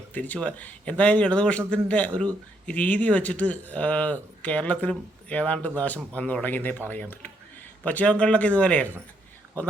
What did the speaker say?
തിരിച്ചു എന്തായാലും ഇടതുപക്ഷത്തിന്റെ ഒരു രീതി വെച്ചിട്ട് കേരളത്തിലും ഏതാണ്ട് നാശം വന്നു തുടങ്ങിയെന്നേ പറയാൻ പറ്റും. പശ്ചിമ ബംഗാളിലൊക്കെ ഇതുപോലെയായിരുന്നു.